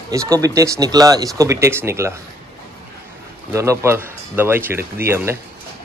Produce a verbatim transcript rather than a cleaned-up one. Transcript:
इसको भी टैक्स निकला, इसको भी टैक्स निकला, दोनों पर दवाई छिड़क दी हमने।